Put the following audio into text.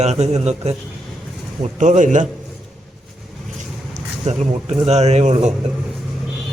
എന്നൊക്കെ. മുട്ടോളമില്ല, എന്നാലും മുട്ടിന് താഴെ വെള്ളമുണ്ട്.